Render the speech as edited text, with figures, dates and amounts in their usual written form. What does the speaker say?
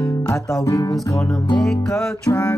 I thought we was gonna make a track.